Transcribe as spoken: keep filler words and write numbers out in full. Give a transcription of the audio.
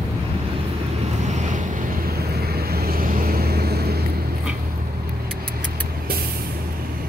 (no speech)